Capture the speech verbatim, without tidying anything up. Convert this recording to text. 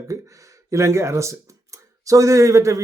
இலங்கை அரசு. ஸோ இது இவற்றை.